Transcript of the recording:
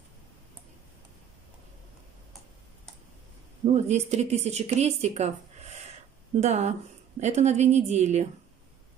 Ну, здесь 3000 крестиков. Да, это на 2 недели.